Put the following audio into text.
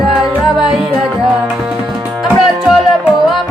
সবাই রাজা। আমরা চলবো।